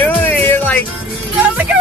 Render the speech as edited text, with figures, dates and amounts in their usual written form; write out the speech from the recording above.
You're like,